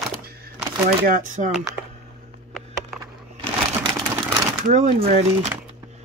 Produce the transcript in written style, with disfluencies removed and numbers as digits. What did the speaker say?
So I got some grilling ready.